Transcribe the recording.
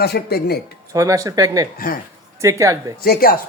মাসের প্রেগনেন্ট। 6 মাসের প্রেগনেন্ট। হ্যাঁ। চেকে আসবে। চেকে আসবে।